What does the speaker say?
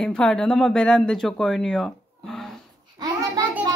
Pardon ama Beren de çok oynuyor. Anne bak.